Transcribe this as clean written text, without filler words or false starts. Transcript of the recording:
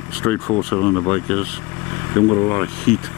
Straight four-cylinder bike is. They haven't got a lot of heat.